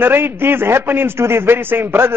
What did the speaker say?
Narrate these happenings to these very same brothers.